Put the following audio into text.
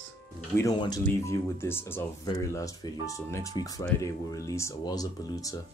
We don't want to leave you with this as our very last video, so next week Friday we'll release a Wowzapalooza.